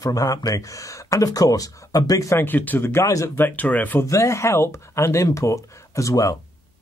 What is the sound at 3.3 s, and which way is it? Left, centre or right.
Speech, left.